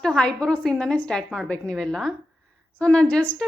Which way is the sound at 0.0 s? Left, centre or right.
Centre.